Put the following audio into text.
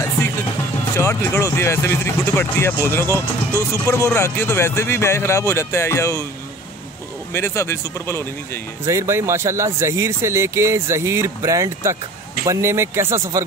ऐसी short cricket होती है, वैसे भी इतनी कुट पड़ती है बॉलरों को, तो सुपर बॉल रख के तो वैसे भी मैच ख़राब हो जाता है, या मेरे हिसाब से सुपर बॉल होनी नहीं चाहिए। ज़हीर भाई माशाल्लाह, ज़हीर से लेके ज़हीर ब्रांड तक बनने में कैसा सफ़र?